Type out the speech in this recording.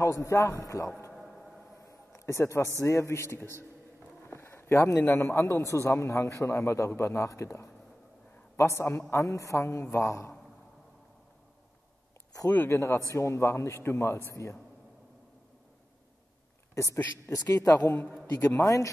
Tausend Jahren glaubt, ist etwas sehr Wichtiges. Wir haben in einem anderen Zusammenhang schon einmal darüber nachgedacht, was am Anfang war. Frühere Generationen waren nicht dümmer als wir. Es geht darum, die Gemeinschaft.